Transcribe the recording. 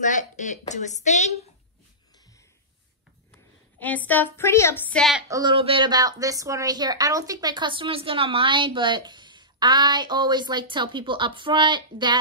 Let it do its thing and stuff. Pretty upset a little bit about this one right here. I don't think my customer's gonna mind, but I always like to tell people up front that.